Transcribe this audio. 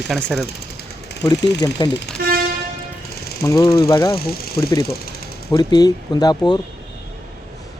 ಕಾಣಿಸ್ತಾ ಇರೋದು ಉಡುಪಿ ಜಮಖಂಡಿ, ಮಂಗಳೂರು ವಿಭಾಗ, ಉಡುಪಿ ಡಿಪೋ, ಉಡುಪಿ, ಕುಂದಾಪುರ್.